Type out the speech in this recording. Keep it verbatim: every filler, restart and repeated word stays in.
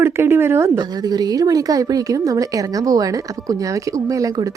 കൊടുക്കേണ്ടി വരുമോ എന്തോ. അങ്ങനെ ഒരു ഏഴ് മണിയൊക്കെ ആയപ്പോഴേക്കും നമ്മൾ ഇറങ്ങാൻ പോവാണ്. അപ്പോൾ കുഞ്ഞാവയ്ക്ക് ഉമ്മയെല്ലാം കൊടുത്ത്.